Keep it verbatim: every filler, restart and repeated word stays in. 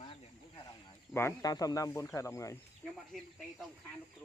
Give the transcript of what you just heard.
បានតាមធម្មតាប្រាំបួនខែដប់ថ្ងៃ ខ្ញុំអត់ហ៊ានទេទៅខានលោកគ្រូ។